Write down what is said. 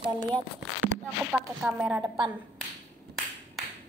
Kita lihat, ini aku pakai kamera depan.